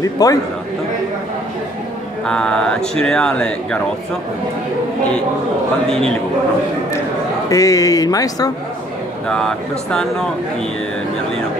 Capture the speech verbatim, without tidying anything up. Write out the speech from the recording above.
Poi? Esatto. A Acireale Garozzo e Baldini Livorno. E il maestro? Da quest'anno eh, mi alleno.